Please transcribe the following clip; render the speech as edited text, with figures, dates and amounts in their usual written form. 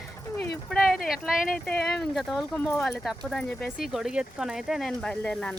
ఇంక ఇప్పుడైతే ఎట్లయినైతే ఇంకా తోలుకొని పోవాలి తప్పదని చెప్పేసి గొడుగు ఎత్తుకొని అయితే నేను బయలుదేరినాను.